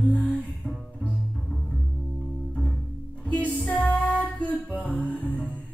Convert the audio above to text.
He said goodbye.